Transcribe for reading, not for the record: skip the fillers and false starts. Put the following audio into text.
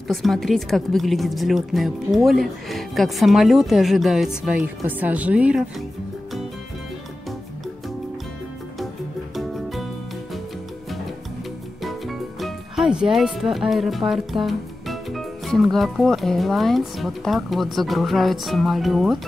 Посмотреть, как выглядит взлетное поле, как самолеты ожидают своих пассажиров. Хозяйство аэропорта. Singapore Airlines вот так вот загружают самолет.